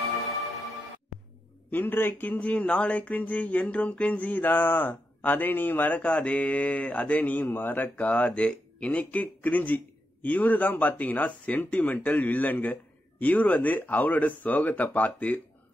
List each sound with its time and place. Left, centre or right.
1.7 s speech: left